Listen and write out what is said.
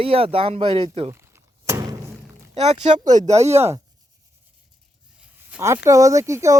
ইয়া ধান বাইরে তো এক সপ্তাহ দাইয়া 8টা বাজে কি কেউ।